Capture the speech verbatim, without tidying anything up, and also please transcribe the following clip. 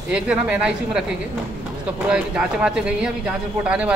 एक दिन हम N I C U में रखेंगे, उसका पूरा जाँचें वाँचें गई हैं, अभी जांच रिपोर्ट आने वाली।